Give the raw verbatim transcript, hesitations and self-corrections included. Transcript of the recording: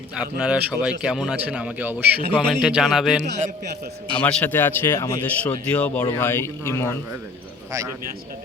আপনারা সবাই কেমন আছেন আমাকে অবশ্যই কমেন্টে জানাবেন। আমার সাথে আছে আমাদের শ্রদ্ধেয় বড় ভাই ইমন।